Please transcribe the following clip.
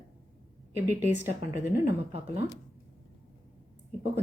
எப்படி டேஸ்ட்டாக பண்ணுறதுன்னு நம்ம பார்க்கலாம். இப்போ.